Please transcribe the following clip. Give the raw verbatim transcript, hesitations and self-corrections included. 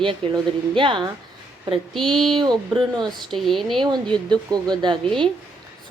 ಕೇಳೋದ್ರಿಂದ ಪ್ರತಿಯೊಬ್ಬರೂ ಅಷ್ಟೇ, ಏನೇ ಒಂದು ಯುದ್ಧಕ್ಕೆ ಹೋಗೋದಾಗಲಿ.